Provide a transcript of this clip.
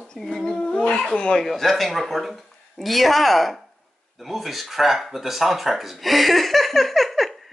Is that thing recording? Yeah. The movie's crap, but the soundtrack is great.